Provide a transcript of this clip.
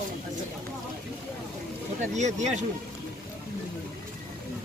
ওটা দিয়ে দিয়ে আসুন।